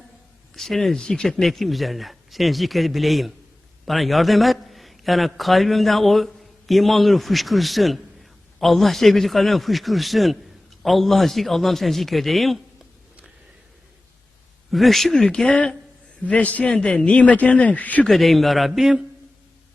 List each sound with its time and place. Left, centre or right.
0.5 s a man's voice: centre
14.7 s a man's voice: centre; by 18.0 s left
18.0 s a man's voice: centre